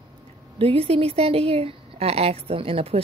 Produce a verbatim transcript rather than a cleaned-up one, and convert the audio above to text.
Do you see me standing here? I asked him in a push.